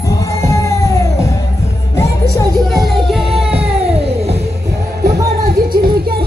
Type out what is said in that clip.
Kusho jipeleke. Kukono kichilike.